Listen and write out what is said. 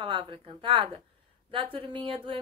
Palavra Cantada da turminha do